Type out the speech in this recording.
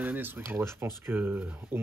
D'années, ce truc. Ouais, je pense que au